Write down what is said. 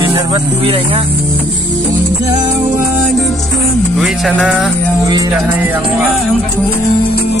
Serbat gue ra·enga. Gue cha·na, gue ra·na iangoa.